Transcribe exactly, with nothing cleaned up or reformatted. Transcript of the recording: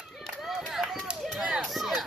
That was sick.